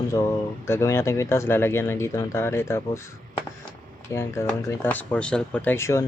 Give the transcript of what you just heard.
So gagawin natin kwintas, lalagyan lang dito ng tali, tapos yan, gagawin kwintas for self protection.